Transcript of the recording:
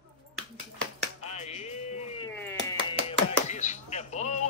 Aí, mas isso é bom.